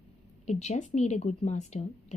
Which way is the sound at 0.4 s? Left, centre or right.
Left.